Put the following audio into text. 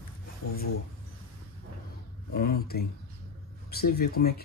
Ô, vô, ontem, pra você ver como é que